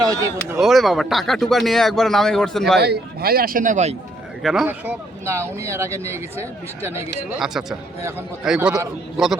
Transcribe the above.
ওরে বাবা, টাকা টুকা নিয়ে একবার নামে করছেন ভাই। ভাই আসে না ভাই। কেন? সব না, উনি এর আগে নিয়ে গেছে, 20টা নিয়ে গেছিল। আচ্ছা আচ্ছা। এখন এই গত গত।